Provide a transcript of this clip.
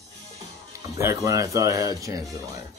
Back when I thought I had a chance in life.